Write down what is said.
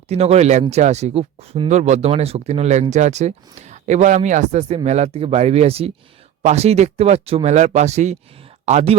শক্তিনগরে ল্যাংচা আসে, খুব সুন্দর বর্ধমানে শক্তিনগর ল্যাংচা আছে। এবার আমি আস্তে আস্তে মেলার থেকে বাইরে বেরিয়ে আসি। পাশেই দেখতে পাচ্ছ মেলার পাশেই আদি।